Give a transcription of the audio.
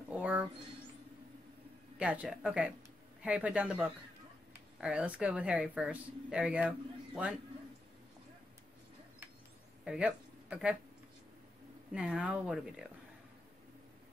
Or... Gotcha. Okay. Harry put down the book. Alright, let's go with Harry first. There we go. One. There we go. Okay. Now, what do we do?